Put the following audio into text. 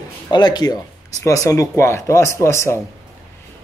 Olha aqui, ó, a situação do quarto, ó a situação.